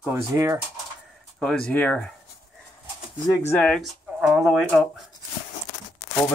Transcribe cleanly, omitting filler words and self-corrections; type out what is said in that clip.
Goes here, goes here, zigzags all the way up over.